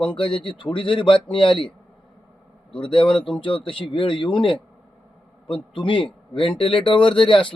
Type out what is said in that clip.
पंकजाची थोडी जरी बातमी आली, दुर्दैवानं तुमच्यावर तशी वेळ येऊ नये, पण तुम्ही व्हेंटिलेटरवर जरी असला.